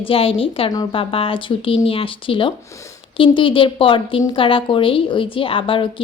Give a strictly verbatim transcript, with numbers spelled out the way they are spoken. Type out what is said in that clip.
যায়নি, কারণ ওর বাবা ছুটি নিয়ে আসছিল। কিন্তু ঈদের পর দিন কারা করেই ওই যে আবারও কি।